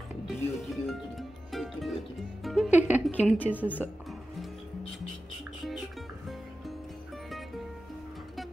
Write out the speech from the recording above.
おじりおじりおじりおじりおじり。気持ちよさそう。